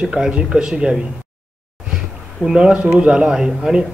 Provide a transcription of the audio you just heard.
काळजी कशी घ्यावी? उन्हाळा सुरू झाला आहे आणि.